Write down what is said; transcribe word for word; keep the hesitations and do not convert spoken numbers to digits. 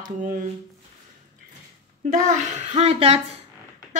Da, hai dați.